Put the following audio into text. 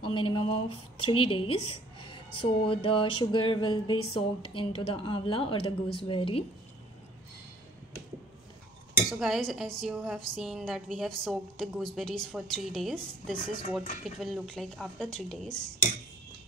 A minimum of 3 days. So the sugar will be soaked into the amla or the gooseberry. So guys, as you have seen that we have soaked the gooseberries for 3 days. This is what it will look like after 3 days.